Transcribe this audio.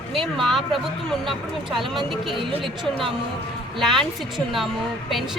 మేము మా ప్రభుత్వం ఉన్నప్పుడు మేము చాలా మందికి ఇల్లులు ఇచ్చున్నాము, ల్యాండ్స్ ఇచ్చున్నాము, పెన్షన్.